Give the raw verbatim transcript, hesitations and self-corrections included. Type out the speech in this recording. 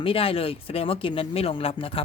ไม่ได้เลย แสดงว่าเกมนั้นไม่รองรับนะครับ